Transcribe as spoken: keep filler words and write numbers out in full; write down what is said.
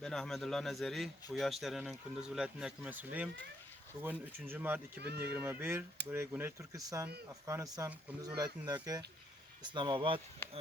Ben Ahmetullah Nazari, bu Yaş Derneği'nin Kunduz vilayetindeki mesulüyüm. Bugün üçüncü Mart iki bin yirmi bir, buraya Güney Türkistan, Afganistan, Kunduz vilayetindeki İslamabad.